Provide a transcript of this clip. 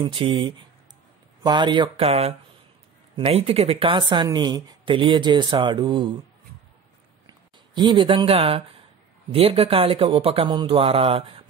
వారి యొక్క నైతిక వికాసాన్ని తెలియజేశాడు. ఈ విధంగా దీర్ఘకాలిక ఉపక్రమం ద్వారా.